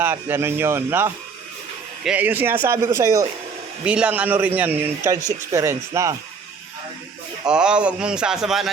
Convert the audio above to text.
Ganun yun, no? Kaya yung sinasabi ko sa'yo, bilang ano rin yan, yung charge experience na. Oo, wag mong sasama.